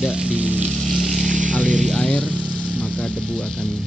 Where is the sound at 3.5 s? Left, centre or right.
Left.